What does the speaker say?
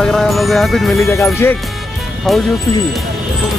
लग रहा है हम लोग यहाँ कुछ मिल ही जाएगा। Abhishek, how you feel?